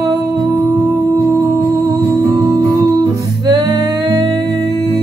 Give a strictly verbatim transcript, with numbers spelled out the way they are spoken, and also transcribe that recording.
Fade.